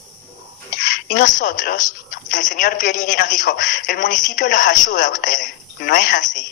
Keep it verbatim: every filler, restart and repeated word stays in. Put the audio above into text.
Y nosotros, el señor Pierini nos dijo, el municipio los ayuda a ustedes. No es así.